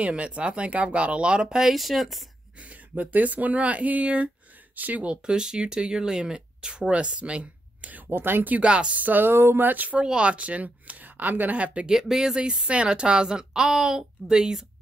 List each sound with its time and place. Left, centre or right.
0.0 s speech: right
1.6 s speech: centre
2.6 s speech: right
4.7 s a sound: right
5.0 s speech: right
8.1 s speech: right
8.5 s speech: right
9.0 s a sound: right
9.3 s speech: right
9.7 s a sound: right
10.0 s speech: right
11.9 s speech: centre
12.6 s speech: right